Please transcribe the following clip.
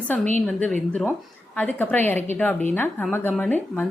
மீன் வந்து வெந்துடும். அதுக்கப்புறம் இறக்கிட்டோம் அப்படின்னா கமகமன்னு.